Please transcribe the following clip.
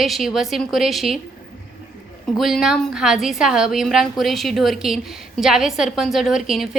Qureshi, Wasim Qureshi, Gulnam Haji Sahab, Imran Qureshi Dhorkin, Javed sarpanch Dhorkin.